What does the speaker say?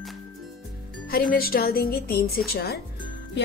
हरी मिर्च डाल देंगे 3 से 4।